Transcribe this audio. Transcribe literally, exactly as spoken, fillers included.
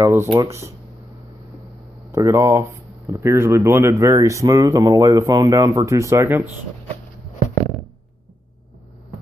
How this looks. Took it off. It appears to be blended very smooth. I'm gonna lay the phone down for two seconds.